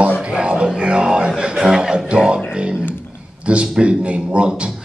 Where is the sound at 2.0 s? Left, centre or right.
Right.